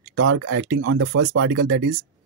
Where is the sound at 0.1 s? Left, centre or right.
Right.